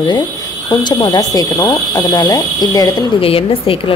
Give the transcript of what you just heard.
கொஞ்சமாக தான் சேர்க்கணும். அதனால் இந்த இடத்துல நீங்கள் எண்ணெய் சேர்க்கல.